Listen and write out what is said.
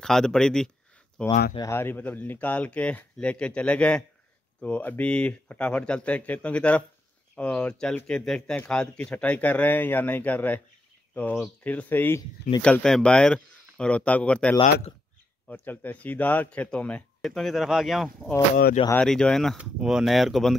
खाद पड़ी थी तो वहाँ से हारी मतलब निकाल के लेके चले गए। तो अभी फटाफट चलते हैं खेतों की तरफ और चल के देखते हैं खाद की छटाई कर रहे हैं या नहीं कर रहे। तो फिर से ही निकलते हैं बाहर और ओता को करते हैं लाक और चलते हैं सीधा खेतों में। खेतों की तरफ आ गया हूँ और जो हारी जो है ना वो नहर को बंद।